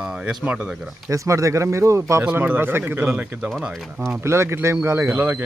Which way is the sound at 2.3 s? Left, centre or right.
Right.